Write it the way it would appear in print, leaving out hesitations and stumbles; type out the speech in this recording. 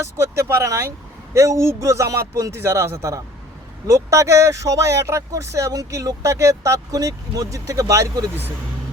করতে পারে নাই এই উগ্র জামাতপন্থী যারা আছে তারা। লোকটাকে সবাই অ্যাট্রাক্ট করছে এবং কি লোকটাকে তাৎক্ষণিক মসজিদ থেকে বাইর করে দিছে।